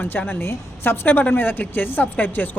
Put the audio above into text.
మన ఛానల్ని subscribe button మీద క్లిక్ చేసి సబ్స్క్రైబ్ చేసుకోండి.